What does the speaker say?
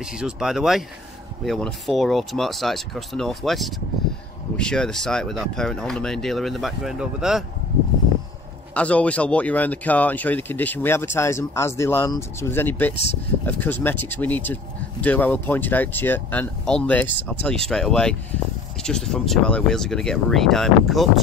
This is us, by the way. We are one of four Automart sites across the northwest. We share the site with our parent Honda main dealer in the background over there. As always, I'll walk you around the car and show you the condition. We advertise them as they land, so if there's any bits of cosmetics we need to do, I will point it out to you. And on this, I'll tell you straight away, it's just the front two alloy wheels are going to get re-diamond cut.